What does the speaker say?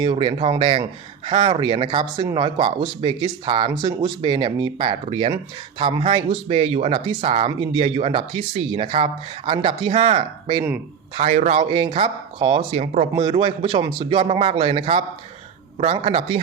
เหรียญทองแดง 5 เหรียญนะครับ ซึ่งน้อยกว่าอุซเบกิสถาน ซึ่งอุซเบย์เนี่ยมี 8 เหรียญทำให้อุซเบย์อยู่อันดับที่ 3 อินเดียอยู่อันดับที่ 4 นะครับ อันดับที่ 5 เป็นไทยเราเองครับ ขอเสียงปรบมือด้วยคุณผู้ชมสุดยอดมากๆเลยนะครับ รั้งอันดับที่